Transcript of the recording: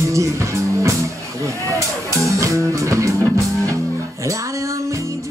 And I didn't mean to.